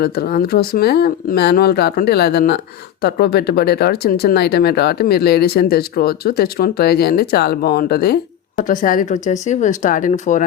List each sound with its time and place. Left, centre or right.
0.0 s speech: left